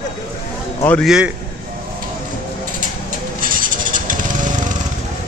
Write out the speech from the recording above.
और ये।